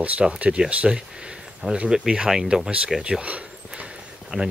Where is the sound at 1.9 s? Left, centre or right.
Centre.